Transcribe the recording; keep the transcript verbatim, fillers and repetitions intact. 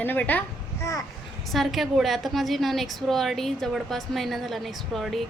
ना बेटा? सारख्या गोळ्या. आता माझी ना नेक्सप्रो आर डी जवळपास महिना झाला, नेक्सप्रो आर डी.